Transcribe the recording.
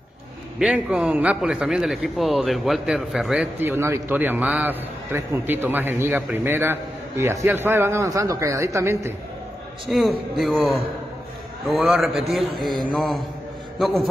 Bien, con Nápoles también del equipo del Walter Ferretti, una victoria más, tres puntitos más en Liga Primera, y así al suave van avanzando calladitamente. Sí, digo, lo vuelvo a repetir, no conformo.